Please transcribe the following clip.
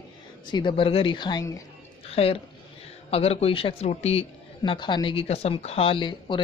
सीधा बर्गर ही खाएंगे। खैर, अगर कोई शख्स रोटी न खाने की कसम खा ले और।